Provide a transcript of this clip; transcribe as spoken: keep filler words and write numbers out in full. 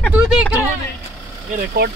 तू देख रहा है। ये रिकॉर्ड।